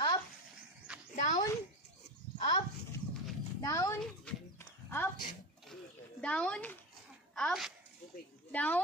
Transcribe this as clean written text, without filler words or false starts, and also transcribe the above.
Up, down, up, down, up, down, up, down.